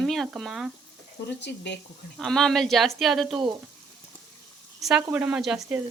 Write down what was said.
ಕಮ್ಮಿ ಹಾಕಮ್ಮ. ರುಚಿಗೆ ಬೇಕು ಕಣೆ. ಅಮ್ಮ, ಆಮೇಲೆ ಜಾಸ್ತಿ ಆದತ್ತು. ಸಾಕು ಬಿಡಮ್ಮ, ಜಾಸ್ತಿ ಆದತ್ತು.